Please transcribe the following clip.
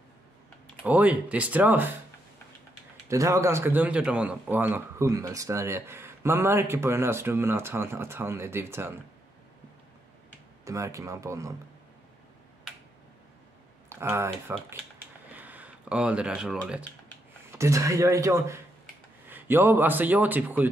Oj, det är straff! Det där var ganska dumt gjort av honom. Och han har Hummels där. Man märker på den här snubben att han är div 10. Det märker man på honom. Aj, fuck. Åh, det där är så dåligt. Det där, alltså jag typ skjuter.